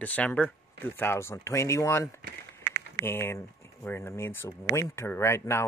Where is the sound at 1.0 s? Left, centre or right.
Left.